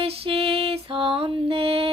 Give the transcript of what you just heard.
씻었네.